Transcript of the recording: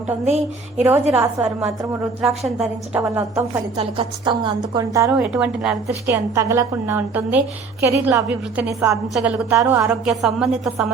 ఉంటుంది. ఈ రోజు రాశివారు మాత్రం రుద్రాక్షను ధరించడం వల్ల ఉత్తమ ఫలితాలు ఖచ్చితంగా అందుకుంటారు. ఎటువంటి నరదృష్టి తగలకుండా ఉంటుంది. కెరీర్లో అభివృద్ధిని సాధించగలుగుతారు. ఆరోగ్య సంబంధిత